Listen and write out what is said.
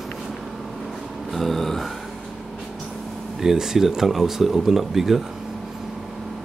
You can see the tongue ulcer open up bigger.